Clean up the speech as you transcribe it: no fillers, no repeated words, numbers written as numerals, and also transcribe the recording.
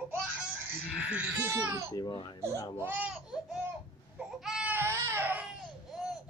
Ti maw, hai ma maw.